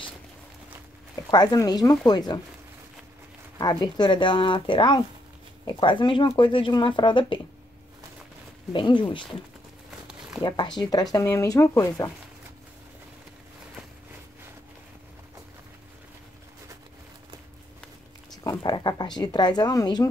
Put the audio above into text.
É quase a mesma coisa, ó. A abertura dela na lateral é quase a mesma coisa de uma fralda P. Bem justa. E a parte de trás também é a mesma coisa, ó. Se comparar com a parte de trás, ela é o mesmo.